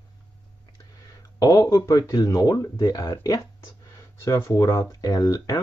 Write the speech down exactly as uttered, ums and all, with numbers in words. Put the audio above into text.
A upphöjt till noll, det är ett. Så jag får att L N.